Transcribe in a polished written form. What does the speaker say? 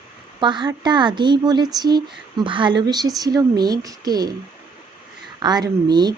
পাহাড়টা আগেই বলেছি ভালোবেসেছিল মেঘকে, আর মেঘ।